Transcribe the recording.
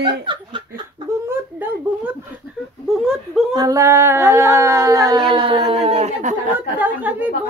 Bungot daw, bungot. Bungot, bungot. Hala. Ala, ala, ala, ala, ala, ala, bungot daw kami.